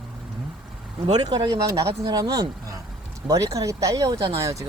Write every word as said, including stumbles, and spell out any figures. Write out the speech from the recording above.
머리카락이 막 나 같은 사람은 아. 머리카락이 딸려오잖아요, 지금.